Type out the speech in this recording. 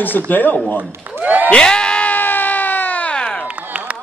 Is the Dale one. Yeah!